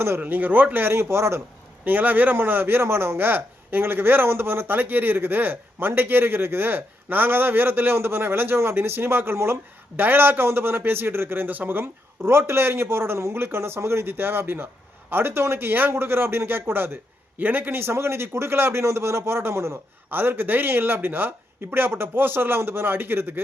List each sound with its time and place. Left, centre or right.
0.0 s a man's voice: right
1.8 s a man's voice: right
20.1 s a man's voice: right